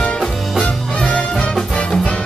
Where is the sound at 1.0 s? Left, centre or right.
Left.